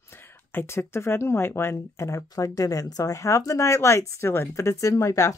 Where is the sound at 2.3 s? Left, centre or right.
Left.